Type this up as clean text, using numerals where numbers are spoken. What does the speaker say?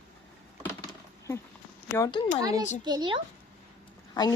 Gördün mü anneciğim? Hangisi geliyor? Hangi?